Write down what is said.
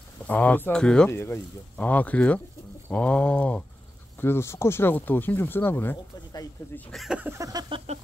아, 그래요? 얘가 이겨. 아, 그래요? 아, 그래도 수컷이라고 또 힘 좀 쓰나 보네. 옷까지 다 입혀주시고.